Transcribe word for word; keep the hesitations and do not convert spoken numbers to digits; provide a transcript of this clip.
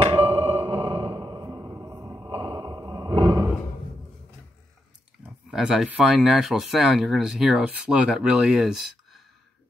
As I find natural sound, you're gonna hear how slow that really is.